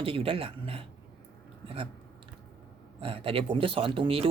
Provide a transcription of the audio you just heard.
จะอยู่ด้านหลังนะครับแต่เดี๋ยวผมจะสอนตรงนี้ด้วย